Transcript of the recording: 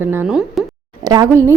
రాగుల్ని.